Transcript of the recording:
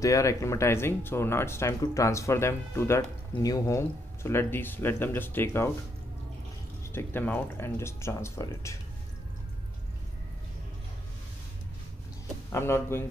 They are acclimatizing, so now it's time to transfer them to that new home. So let them just take them out and just transfer it. I'm not going